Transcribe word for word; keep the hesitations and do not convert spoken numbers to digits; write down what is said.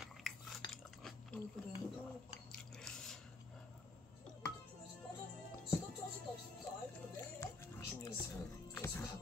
왜 그래? 춤 연습은 계속하고.